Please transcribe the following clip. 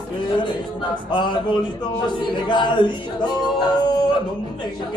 Arbolito y regalito, non venga.